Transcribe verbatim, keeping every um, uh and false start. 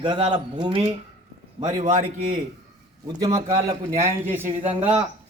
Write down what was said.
గజాల భూమి మరి వారికి ఉద్యమకారులకు న్యాయం చేసే విధంగా.